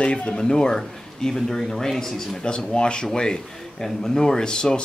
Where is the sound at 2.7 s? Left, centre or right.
Left.